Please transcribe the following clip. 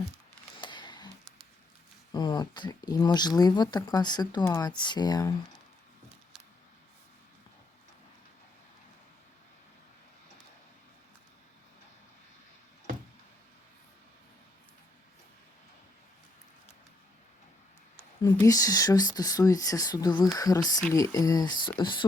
От. І, можливо, така ситуація. Ну, більше що стосується судових.